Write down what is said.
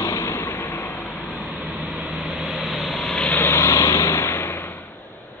(no speech)